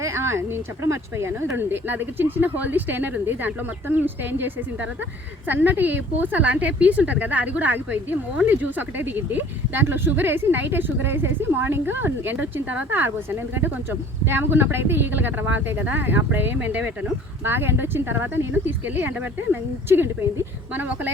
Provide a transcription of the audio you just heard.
నేను చెప్పడం మర్చిపోయాను, ఉంది నా దగ్గర చిన్న చిన్న హోల్ది స్టెయినర్ ఉంది. దాంట్లో మొత్తం స్టెయిన్ చేసేసిన తర్వాత సన్నటి పూసలు అంటే పీస్ ఉంటుంది కదా, అది కూడా ఆగిపోయింది. ఓన్లీ జ్యూస్ ఒకటే దిగిద్ది. దాంట్లో షుగర్ వేసి నైటే షుగర్ వేసేసి మార్నింగ్ ఎండ వచ్చిన తర్వాత ఆరబోసాను. ఎందుకంటే కొంచెం తేమగున్నప్పుడు అయితే ఈగలు గట్రా వాళ్తాయి కదా, అప్పుడు ఏం ఎండబెట్టను. బాగా ఎండ వచ్చిన తర్వాత నేను తీసుకెళ్ళి ఎండబెడితే మంచిగా ఎండిపోయింది. మనం ఒక